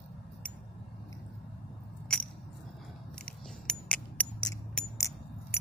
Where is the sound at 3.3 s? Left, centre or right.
Centre.